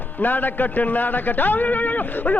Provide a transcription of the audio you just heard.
நடக்கட்டும் நடக்கட்டும். ஐயோ, ஐயோ, ஐயோ.